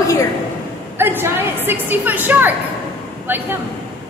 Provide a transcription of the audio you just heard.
Here, a giant 60-foot shark, like him.